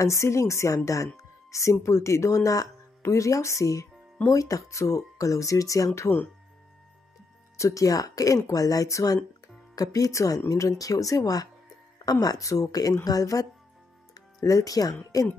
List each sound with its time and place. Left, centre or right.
0.0 s speech: left
3.0 s speech: left
7.5 s speech: left
14.4 s speech: left